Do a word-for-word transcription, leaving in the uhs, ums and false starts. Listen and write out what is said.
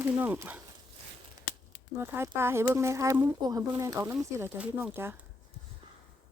พี่น้อง มาทายปลาให้เบิ่งในทายมุมกวงให้เบิ่งแน่นออกน้ำสิล่ะจ้ะพี่น้องจ้า